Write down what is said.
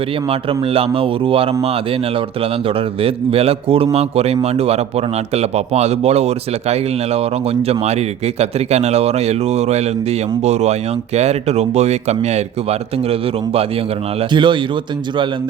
பெரிய மாற்றம் இல்லாமல் ஒரு வாரமாக அதே நிலவரத்தில் தான் தொடருது. விலை கூடுமா குறையுமான்னு வரப்போகிற நாட்களில் பார்ப்போம். அதுபோல் ஒரு சில காய்கள் நிலவரம் கொஞ்சம் மாறி இருக்குது. கத்திரிக்காய் நிலவரம் 70 ரூபாயிலிருந்து 80 ரூபாயும், கேரட்டு ரொம்பவே கம்மியாக இருக்குது. வரத்துங்கிறது ரொம்ப அதிகங்கிறனால கிலோ 25 ரூபாயிலேருந்து.